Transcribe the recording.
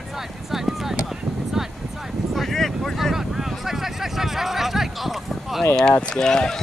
Inside, inside, inside, inside, inside. Push in, push in. Strike, strike, strike, strike, strike, strike, strike. Way out, Scout.